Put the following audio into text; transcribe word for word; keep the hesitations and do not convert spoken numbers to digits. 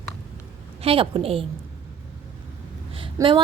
ให้กับคุณเอง ไม่ว่า